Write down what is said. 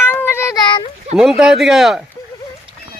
মুনতা, এদিকে আয়।